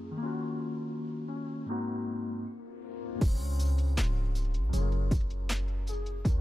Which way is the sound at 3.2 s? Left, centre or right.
Centre.